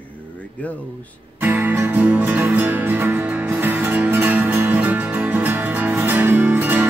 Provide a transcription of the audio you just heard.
Here it goes.